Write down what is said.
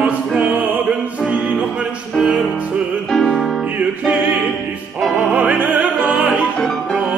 Was fragen Sie nach meinen Schmerzen? Ihr Kind ist eine reiche Braut.